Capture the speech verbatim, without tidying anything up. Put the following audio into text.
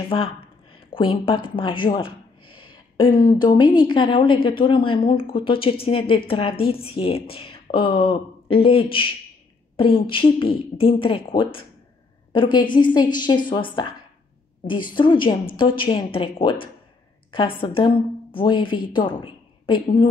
Ceva cu impact major. În domenii care au legătură mai mult cu tot ce ține de tradiție, uh, legi, principii din trecut, pentru că există excesul ăsta. Distrugem tot ce e în trecut ca să dăm voie viitorului. Păi nu.